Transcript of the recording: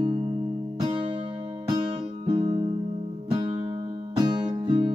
(no speech)